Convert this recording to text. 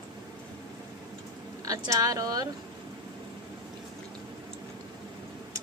अचार और।